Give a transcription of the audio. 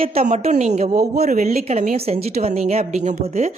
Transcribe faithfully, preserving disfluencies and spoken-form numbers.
மட்டும் நீங்கள் ஒவ்வொரு வெள்ளிக்கிழமையும் செஞ்சுட்டு வந்தீங்க அப்படிங்கும்போது.